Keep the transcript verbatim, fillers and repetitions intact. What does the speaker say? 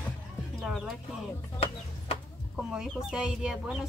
La verdad que, como dijo usted, hay días buenos.